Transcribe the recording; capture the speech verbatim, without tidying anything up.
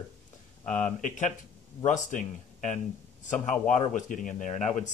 Um, it kept rusting and somehow water was getting in there, and I would